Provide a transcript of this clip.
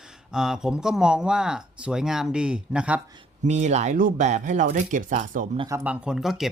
ผมก็มองว่าสวยงามดีนะครับ มีหลายรูปแบบให้เราได้เก็บสะสมนะครับ บางคนก็เก็บ